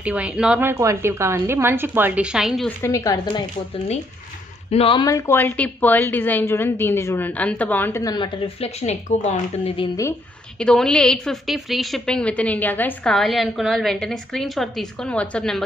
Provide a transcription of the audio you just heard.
Normal quality కావండి, మంచి quality. Shine చూస్తే మీకు అర్థమైపోతుంది. Normal quality pearl design చూడండి, దీన్ని చూడండి, అంత బాగుంటుంది అనమాట. రిఫ్లెక్షన్ ఎక్కువ బాగుంటుంది దీనిది. ఇది only 850, free shipping within India guys. కావాలి అనుకున్న వాళ్ళు వెంటనే స్క్రీన్ షాట్ తీసుకొని వాట్సాప్ నెంబర్.